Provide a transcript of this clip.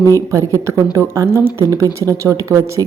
పరిగెత్తుకుంటూ అన్నం తినిపించిన చోటికి వచ్చి.